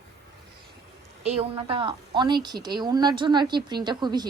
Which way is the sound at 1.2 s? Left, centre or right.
Right.